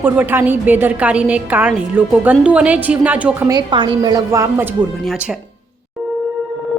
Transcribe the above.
પુરવઠાની બેદરકારીને કારણે લોકો ગંદુ અને જીવના જોખમે પાણી મેળવવા મજબૂર બન્યા છે.